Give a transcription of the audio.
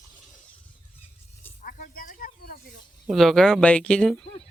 જો કા બાઈ કીધું.